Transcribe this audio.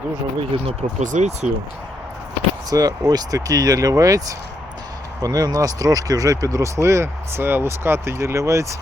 Дуже вигідну пропозицію. Це ось такий ялівець. Вони в нас трошки вже підросли. Це лускатий ялівець.